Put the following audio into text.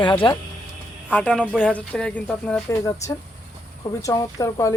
98,000 টাকায় কিন্তু আপনারা পেয়ে যাচ্ছেন। খুবই চমৎকার কোয়ালিটি।